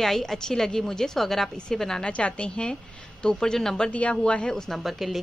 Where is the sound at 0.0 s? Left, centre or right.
Centre.